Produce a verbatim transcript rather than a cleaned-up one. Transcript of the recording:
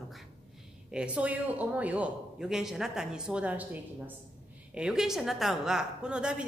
のか、えー、そういう思いを預言者ナタンに相談していきます。えー、預言者ナタンはこのダビデ